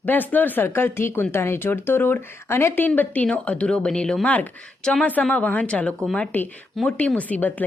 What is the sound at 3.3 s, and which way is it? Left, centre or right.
Speech, left.